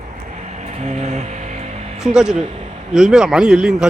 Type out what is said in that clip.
큰 가지를, 열매가 많이 열린 가지.